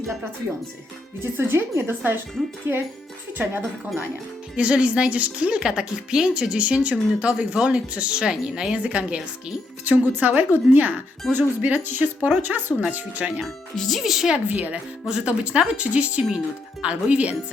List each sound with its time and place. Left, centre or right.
1.2 s speech: right
3.4 s speech: right
4.5 s a woman's voice: right
9.8 s speech: right
13.4 s speech: centre
14.3 s speech: right
15.0 s a woman's voice: centre